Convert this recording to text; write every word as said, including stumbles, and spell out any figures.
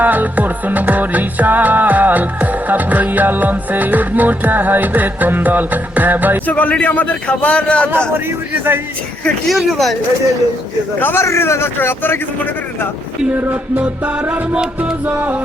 পরশুন Barishal, cup লইয়া লঞ্চে উঠমু ঠাহাইবে কোন দল? হ্যাঁ ভাই। দর্শক, অলরেডি আমাদের খাবার কি হলো ভাই? খাবার উড়ে যায়। দর্শক, আপনারা কিছু মনে করেন না। রত্ন তারার মতো।